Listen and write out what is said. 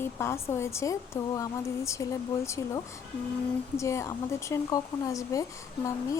Pass হয়েছে। তো আমার দিদির ছেলে বলছিল যে আমাদের ট্রেন কখন আসবে মাম্মি?